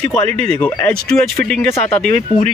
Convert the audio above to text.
की क्वालिटी देखो, H to H fitting के साथ आती है भाई पूरी।